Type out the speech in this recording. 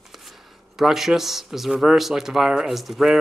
Bruxish as the reverse, Electivire as the rare.